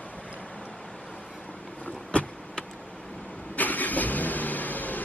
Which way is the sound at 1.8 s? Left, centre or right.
Left.